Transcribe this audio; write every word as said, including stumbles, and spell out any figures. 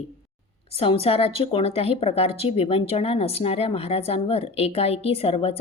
संसाराची कोणत्याही प्रकारची विवंचना नसणाऱ्या महाराजांवर एकाएकी सर्वच.